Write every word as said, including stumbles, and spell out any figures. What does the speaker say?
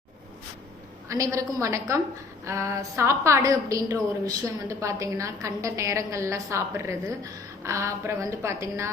அனைவருக்கும் வணக்கம். ஆஹ் சாப்பாடு அப்படின்ற ஒரு விஷயம் வந்து பார்த்தீங்கன்னா கண்ட நேரங்களில் சாப்பிட்றது, அப்புறம் வந்து பார்த்தீங்கன்னா.